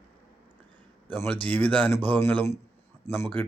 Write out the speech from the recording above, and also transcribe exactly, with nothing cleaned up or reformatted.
നമ്മൾ ജീവിതാനുഭവങ്ങളും നമുക്ക്.